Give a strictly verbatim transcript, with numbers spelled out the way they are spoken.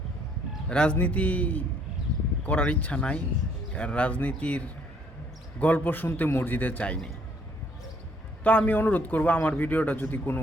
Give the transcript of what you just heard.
রাজনীতি করার ইচ্ছা নাই, আর রাজনীতির গল্প শুনতে মসজিদে চাইনি। তো আমি অনুরোধ করব, আমার ভিডিওটা যদি কোনো